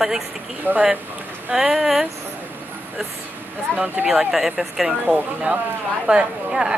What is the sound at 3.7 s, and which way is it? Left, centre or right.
Speech, left.